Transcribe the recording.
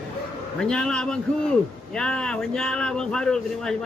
Menyala abangku. Ya, menyala Bang Farul. Terima kasih.